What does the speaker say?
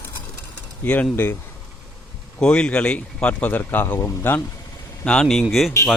இரண்டு கோயில்களை பார்ப்பதற்காகவும் தான் நான் இங்கு.